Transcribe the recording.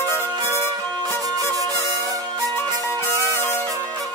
(no speech)